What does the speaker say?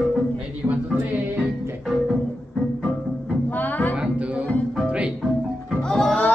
Ready, 1, 2, 3. Okay. 1, 2, 3.